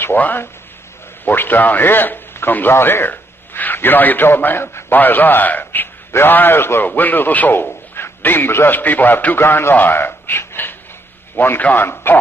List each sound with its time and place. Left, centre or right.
0.0 s a man's voice: left